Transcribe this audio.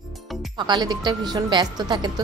সকালের দিকটা ভীষণ ব্যস্ত থাকে তো।